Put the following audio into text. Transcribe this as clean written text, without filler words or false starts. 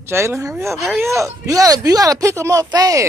Jalen, hurry up, hurry up. You gotta pick them up fast.